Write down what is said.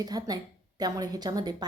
खात नाही, त्यामुळे ह्याच्यामध्ये.